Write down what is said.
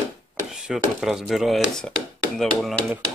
Все тут разбирается довольно легко.